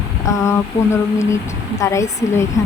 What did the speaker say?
15 minute দাঁড়াইছিল এখানে।